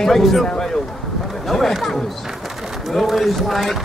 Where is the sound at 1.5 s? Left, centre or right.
Centre.